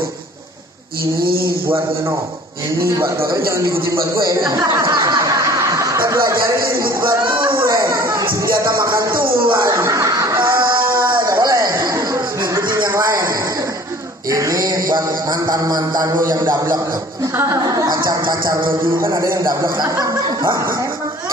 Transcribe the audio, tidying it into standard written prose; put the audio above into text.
Ini buat no, ini buat no, tapi jangan diikutin buat gue ya. Kita belajar ini buat gue, senjata makan tuan. Ah, nggak boleh. Ikutin yang lain. Ini buat mantan-mantan lo yang dablek tuh. Pacar-pacar lo dulu kan ada yang dablek kan? Hah?